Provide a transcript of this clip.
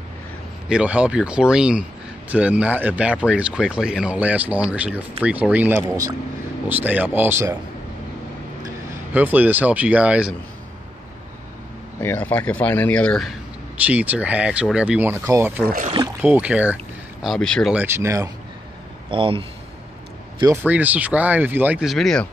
It'll help your chlorine to not evaporate as quickly, and it'll last longer, so your free chlorine levels will stay up also. Hopefully this helps you guys, and if I can find any other cheats or hacks or whatever you want to call it for pool care, I'll be sure to let you know. Feel free to subscribe if you like this video.